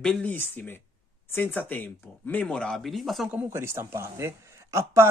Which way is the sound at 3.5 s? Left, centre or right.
Right.